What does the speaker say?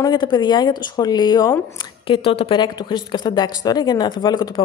Μόνο για τα παιδιά, για το σχολείο και το ταπεράκι του Χρήστου και αυτά, εντάξει τώρα, για να θα βάλω και το.